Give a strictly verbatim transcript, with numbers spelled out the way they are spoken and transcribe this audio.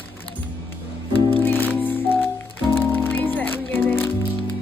Please. Please let me get it.